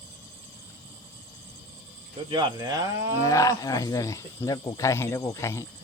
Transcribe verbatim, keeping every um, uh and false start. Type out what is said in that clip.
สุดยอดแล้ว เดี๋ยวกูใครให้เดี๋ยวกูใครให้